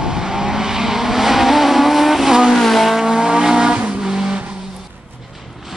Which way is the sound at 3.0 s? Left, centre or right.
Centre.